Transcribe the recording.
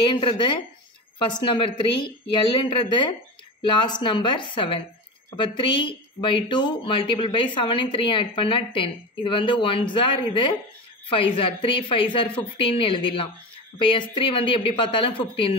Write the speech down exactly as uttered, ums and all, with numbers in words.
ஏன்றது first number three எல்லுன்றது last number seven அப்போ three by two multiple by செவனையும் three add பண்ணால் ten இது வந்து ஒன் ஜார் இது five are three five are fifteen எழுதிடலாம் அப்போ எஸ் த்ரீ வந்து எப்படி பார்த்தாலும் ஃபிஃப்டீன்.